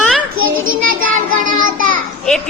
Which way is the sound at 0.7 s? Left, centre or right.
Right.